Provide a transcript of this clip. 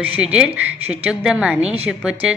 She did. She took the money, she put it.